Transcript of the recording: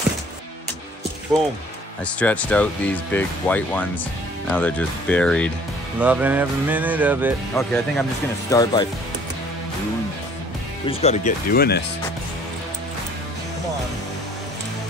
Boom. I stretched out these big white ones. Now they're just buried. Loving every minute of it. Okay, I think I'm just gonna start by doing this. We just gotta get doing this. Come on.